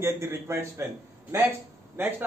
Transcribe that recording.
Get the required strength. Next.